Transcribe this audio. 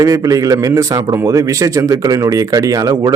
கருவேப்பிலைகளை மென்று சாப்பிடும்போது விஷ ஜந்துக்களினுடைய கடியால் உடல்